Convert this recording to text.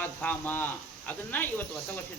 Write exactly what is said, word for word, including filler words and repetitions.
ಧಾಮ. ಅದನ್ನ ಇವತ್ತು ಹೊಸ ವರ್ಷದ.